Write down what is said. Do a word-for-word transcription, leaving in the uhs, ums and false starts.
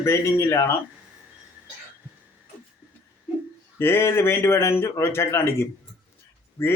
പെയിൻറ്റിങ്ങിലാണ്. ഏത് പെയിൻറ്റ് വേണമെങ്കിലും റോയിച്ചേട്ടൻ അടിക്കും.